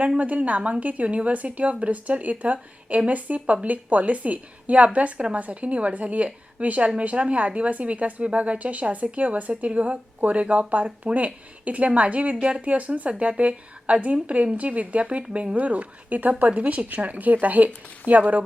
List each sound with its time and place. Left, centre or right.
0.2 s speech: right